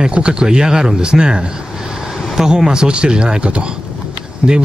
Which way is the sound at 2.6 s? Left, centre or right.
Right.